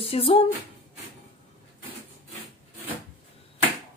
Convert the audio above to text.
Сезон.